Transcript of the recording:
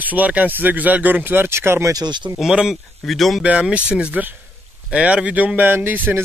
Sularken size güzel görüntüler çıkarmaya çalıştım. Umarım videomu beğenmişsinizdir. Eğer videomu beğendiyseniz